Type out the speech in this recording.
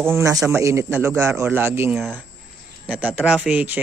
Kung nasa mainit na lugar o laging nata-traffic,